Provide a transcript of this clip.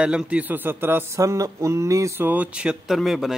LM 317 सन 1976 में बनाई।